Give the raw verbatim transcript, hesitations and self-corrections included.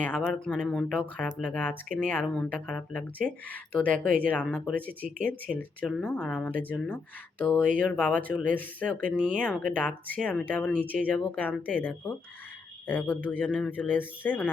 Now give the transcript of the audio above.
আবার মানে মনটাও খারাপ লাগে, আজকে নিয়ে আরও মনটা খারাপ লাগছে। তো দেখো এই যে রান্না করেছি চিকেন ছেলের জন্য আর আমাদের জন্য। তো এই যে ওর বাবা চলে এসছে ওকে নিয়ে, আমাকে ডাকছে, আমি তো আবার নিচেই যাবো ওকে আনতে। দেখো দেখো দুজনে চলে এসছে মানে।